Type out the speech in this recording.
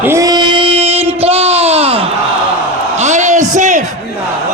Inqilab ISF.